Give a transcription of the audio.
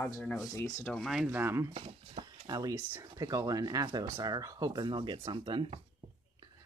Dogs are nosy, so don't mind them. At least Pickle and Athos are hoping they'll get something.